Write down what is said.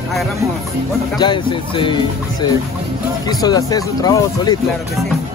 Agarramos otro camino. Ya se quiso hacer su trabajo solito. Claro que sí.